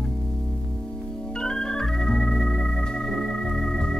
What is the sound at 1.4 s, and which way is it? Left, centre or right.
Organ, centre.